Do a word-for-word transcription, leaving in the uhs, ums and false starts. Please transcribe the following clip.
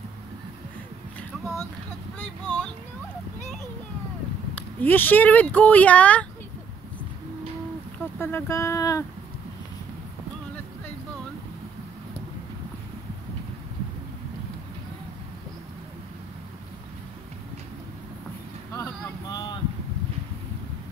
Come on, let's play ball. You share with Kuya? Oh, ikaw talaga. Come on, let's play ball. Oh, come on.